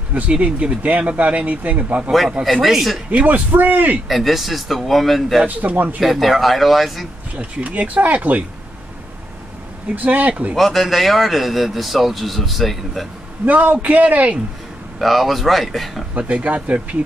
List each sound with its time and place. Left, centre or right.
0.1 s speech: right
2.4 s a man's voice: centre
3.1 s speech: right
4.1 s a man's voice: centre
5.5 s speech: right
5.9 s a man's voice: centre
7.3 s speech: right
9.9 s speech: right
10.5 s a man's voice: centre
13.5 s speech: right
15.0 s a man's voice: centre
16.2 s speech: right